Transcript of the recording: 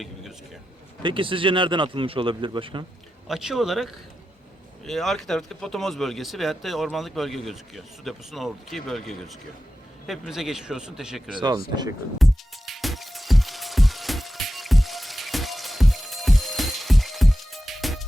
Gibi gözüküyor. Peki sizce nereden atılmış olabilir başkanım? Açı olarak arka taraftaki Potomoz bölgesi veyahut da ormanlık bölge gözüküyor. Su deposunun oradaki bölge gözüküyor. Hepimize geçmiş olsun. Teşekkür ederiz. Sağ olun, teşekkür ederim.